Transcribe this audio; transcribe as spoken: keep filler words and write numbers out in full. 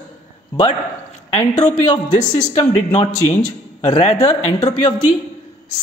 But entropy of this system did not change, rather entropy of the